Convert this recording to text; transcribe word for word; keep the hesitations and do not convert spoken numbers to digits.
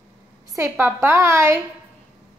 Say bye-bye.